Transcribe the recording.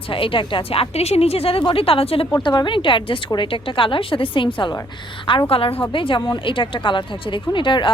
আচ্ছা, এটা একটা আছে 38-এর নিচে যাদের বডি তারা চাইলে পড়তে পারবেন একটু অ্যাডজাস্ট করে। এটা একটা কালার, সাথে সেম সালোয়ার। আরও কালার হবে, যেমন এটা একটা কালার থাকছে দেখুন, এটার।